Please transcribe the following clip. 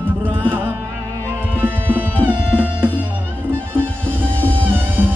ราม